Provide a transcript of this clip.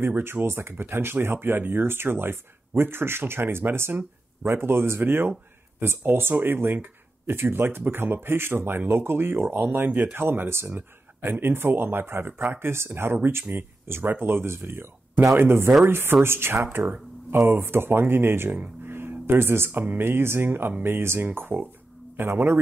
Rituals that can potentially help you add years to your life with traditional Chinese medicine right below this video. There's also a link if you'd like to become a patient of mine locally or online via telemedicine, and info on my private practice and how to reach me is right below this video. Now, in the very first chapter of the Huangdi Neijing, there's this amazing, amazing quote, and I want to read